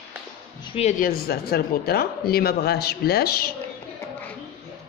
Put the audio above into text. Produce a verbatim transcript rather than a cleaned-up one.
شوية ديال الزعتر بودره، اللي ما بغاهش بلاش.